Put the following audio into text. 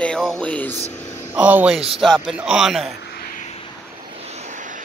They always, always stop and honor.